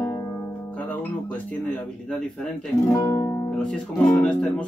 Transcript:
Cada uno pues tiene habilidad diferente, pero así es como suena esta hermosa.